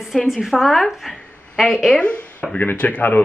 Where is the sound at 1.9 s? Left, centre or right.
Left.